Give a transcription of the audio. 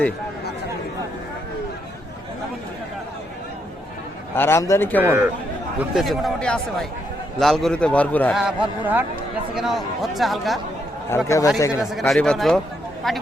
আর আমদানি কেমন ঘুরতেছে? মোটামুটি আছে ভাই। লাল গরুতে ভরপুর হাট। হ্যাঁ, ভরপুর হাট, বেচা কেনা হচ্ছে হালকা। হালকা বেচা কেনা, গাড়ি পত্র। পাটি।